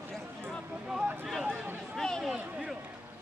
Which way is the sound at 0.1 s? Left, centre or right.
Centre.